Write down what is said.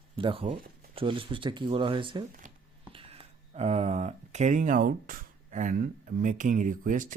দেখো, 44 পৃষ্ঠা কী বলা হয়েছে? Carrying out and making request.